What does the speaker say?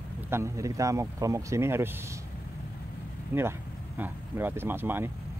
Hutan. Jadi kita kalau mau ke sini harus inilah, nah, melewati semak-semak ini.